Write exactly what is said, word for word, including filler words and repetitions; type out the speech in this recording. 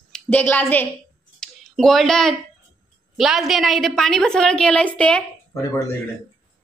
दे glass दे, golden glass दे ना. इथे पाणी पण सगळं केलंयस ते. पडे पडलं इकडे.